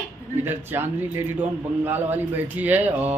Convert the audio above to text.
इधर चांदनी lady don Bengal वाली बैठी है। और।